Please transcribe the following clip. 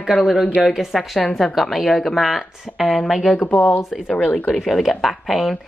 I've got a little yoga section, so I've got my yoga mat and my yoga balls. These are really good if you ever get back pain.